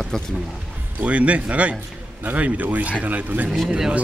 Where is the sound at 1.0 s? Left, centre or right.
Right.